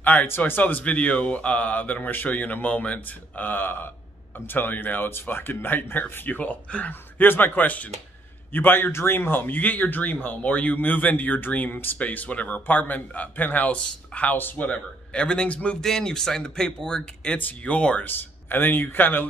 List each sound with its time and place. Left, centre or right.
0.0 s speech: left
14.3 s speech: left
14.7 s speech: centre
17.4 s speech: left
18.0 s speech: left